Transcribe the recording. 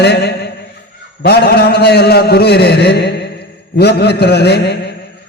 ಬಾಡ ಗ್ರಾಮದ ಎಲ್ಲ ಗುರು ಹಿರಿಯರೇ, ಯುವಕ ಮಿತ್ರರೇ.